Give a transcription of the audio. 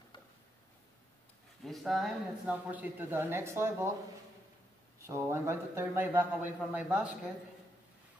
This time, let's now proceed to the next level. So I'm going to turn my back away from my basket.